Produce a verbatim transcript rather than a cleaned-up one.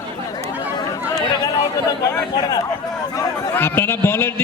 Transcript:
আপনারা বলের।